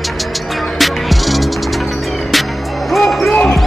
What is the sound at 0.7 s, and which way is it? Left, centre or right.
Music, centre.